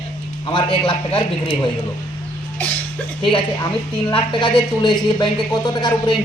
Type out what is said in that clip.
আমার 1 লাখ টাকার বিক্রি হয়ে গেল। ঠিক আছে, আমি 3 লাখ টাকা যে তুলেছি, ব্যাংকে কত টাকার উপরে?